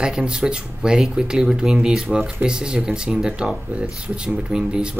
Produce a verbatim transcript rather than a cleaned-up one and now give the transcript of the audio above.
I can switch very quickly between these workspaces. You can see in the top that it's switching between these.